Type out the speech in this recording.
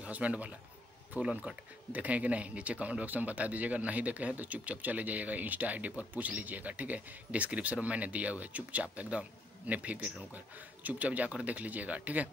Husband वाला full uncut देखें कि नहीं, नीचे कमेंट बॉक्स में बता दीजिएगा। नहीं देखे हैं तो चुपचाप चले जाइएगा, इंस्टा आईडी पर पूछ लीजिएगा, ठीक है। डिस्क्रिप्शन में मैंने दिया हुआ है, चुपचाप एकदम नहीं फिक्र होकर चुपचाप जाकर देख लीजिएगा, ठीक है।